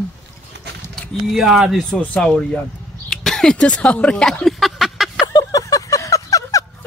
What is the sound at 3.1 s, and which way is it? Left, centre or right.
Speech, centre.